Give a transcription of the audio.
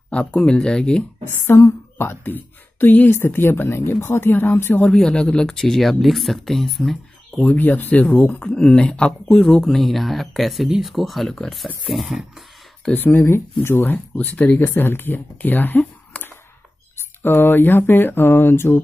आपको मिल जाएगी समपाती। तो ये स्थितियां बनेंगे बहुत ही आराम से, और भी अलग अलग चीज़ें आप लिख सकते हैं इसमें, कोई भी आपसे रोक नहीं, आपको कोई रोक नहीं रहा है, आप कैसे भी इसको हल कर सकते हैं। तो इसमें भी जो है उसी तरीके से हल किया है। यहाँ पे जो